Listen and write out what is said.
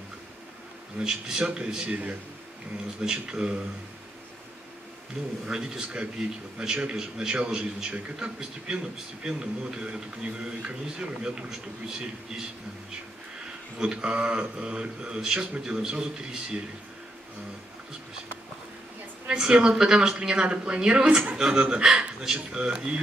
Значит, 10-я серия, значит, ну, родительской опеки, вот начало жизни человека. И так постепенно, постепенно мы вот эту книгу экранизируем. Я думаю, что будет серия 10, наверное, еще. Вот, а сейчас мы делаем сразу 3 серии. Кто спросил? Я спросила, потому что мне надо планировать. Да. Значит, и